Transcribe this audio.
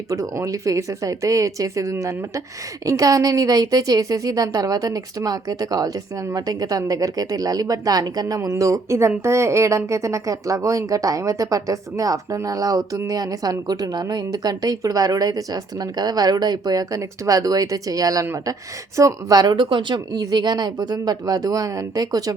ఇప్పుడు only faces అయితే చేసేది ఉందనమాట. ఇంకా నేను ఇదైతే చేసేసి దాని తర్వాత నెక్స్ట్ మా అక్క అయితే కాల్ చేస్తుంది అనమాట. ఇంకా తన దగ్గరికి అయితే వెళ్ళాలి. బట్ దానికన్నా ముందు ఇదంతా వేయడానికైతే నాకు ఎట్లాగో ఇంకా టైం అయితే పట్టేస్తుంది. ఆఫ్టర్నూన్ అలా అవుతుంది అనేసి అనుకుంటున్నాను. ఎందుకంటే ఇప్పుడు వరుడు అయితే చేస్తున్నాను కదా, వరుడు అయిపోయాక నెక్స్ట్ వధువు అయితే చేయాలన్నమాట. సో వరుడు కొంచెం ఈజీగానే అయిపోతుంది. బట్ వధువు అని అంటే కొంచెం.